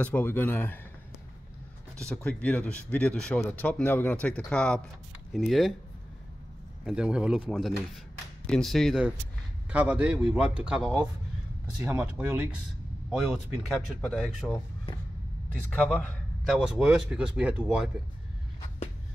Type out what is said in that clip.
That's what we're gonna, just a quick video to show the top. Now we're gonna take the car up in the air and then we have a look from underneath. You can see the cover there, we wiped the cover off to see how much oil leaks. Oil has been captured by the actual, this cover. That was worse because we had to wipe it.